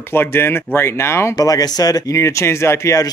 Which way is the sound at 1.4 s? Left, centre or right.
Left.